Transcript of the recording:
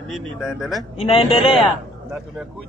Nini inaendelea? Inaendelea. Na tumekuja.